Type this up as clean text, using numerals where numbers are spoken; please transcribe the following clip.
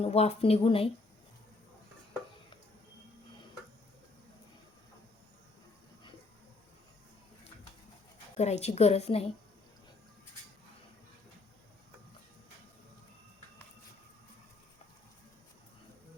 वाफ निघू नये. करायची गरज नाही.